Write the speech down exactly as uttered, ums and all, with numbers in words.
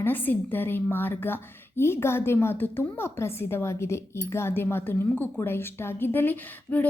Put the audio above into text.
ಮನಸ್ಸಿದ್ದರೆ ಮಾರ್ಗ. ಈ ಗಾದೆ ಮಾತು ತುಂಬ ಪ್ರಸಿದ್ಧವಾಗಿದೆ. ಈ ಗಾದೆ ಮಾತು ನಿಮಗೂ ಕೂಡ ಇಷ್ಟ ಆಗಿದ್ದಲ್ಲಿ ವಿಡಿಯೋ.